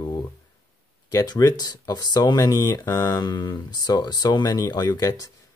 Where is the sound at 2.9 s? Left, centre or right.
Left.